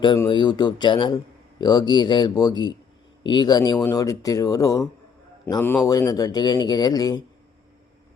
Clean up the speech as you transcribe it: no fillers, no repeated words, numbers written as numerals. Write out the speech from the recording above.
YouTube channel Yogi rail bogie. ಈಗ ನೀವು ನೋಡುತ್ತಿರುವುದು ನಮ್ಮ ಊರಿನ ದೊಡ್ಡಗೆಣಿಗೆರೆಯಲ್ಲಿ.